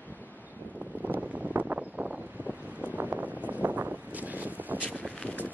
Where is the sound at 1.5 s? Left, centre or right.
Right.